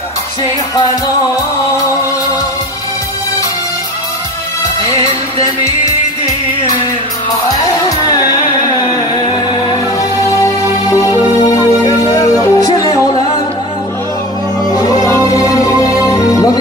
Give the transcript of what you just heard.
שחלום אל תמיד שלעולם.